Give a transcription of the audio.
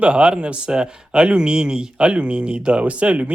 Гарне все. Алюміній, алюміній, да, ось це алюміній.